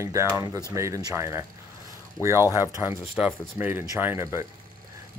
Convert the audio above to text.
Down that's made in China. We all have tons of stuff that's made in China, but